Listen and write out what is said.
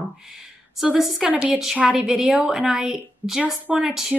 So this is going to be a chatty video, and I just wanted to